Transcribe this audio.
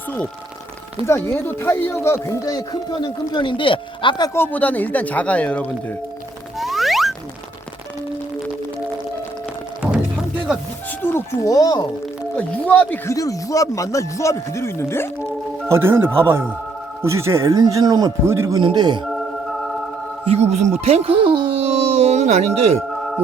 일단 얘도 타이어가 굉장히 큰 편은 큰 편인데 아까 거보다는 일단 작아요, 여러분들. 아니, 상태가 미치도록 좋아. 그러니까 유압이 그대로, 유압 맞나? 유압이 그대로 있는데? 아, 네, 형님들 봐봐요. 혹시 제 엔진룸을 보여드리고 있는데 이거 무슨 뭐 탱크는 아닌데.